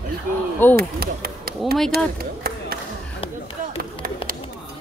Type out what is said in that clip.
Oh. Oh my God.